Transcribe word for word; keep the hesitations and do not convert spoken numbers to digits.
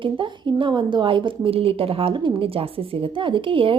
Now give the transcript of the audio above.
ಇನ್ನೂ ಒಂದು ಐವತ್ತು ಮಿಲಿ ಲೀಟರ್ ಹಾಲು ನಿಮಗೆ ಜಾಸ್ತಿ ಸಿಗುತ್ತೆ. ಅದಕ್ಕೆ.